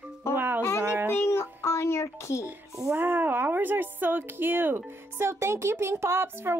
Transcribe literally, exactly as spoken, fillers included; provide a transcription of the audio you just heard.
Wow, Zara. Anything on your keys. Wow, ours are so cute. So thank you, Pinkpops, for